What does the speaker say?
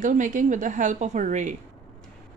Making with the help of a ray.